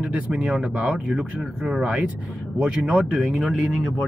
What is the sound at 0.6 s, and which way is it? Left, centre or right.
Speech, centre.